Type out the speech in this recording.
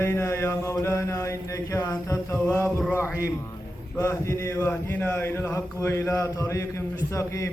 Ya Mevlana inneke entet tevvabur rahim. Vahdini vahdina ilel hakkı ve ila tarikin müstakim.